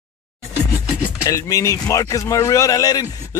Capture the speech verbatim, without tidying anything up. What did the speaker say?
El mini Marcus Mariota, letting.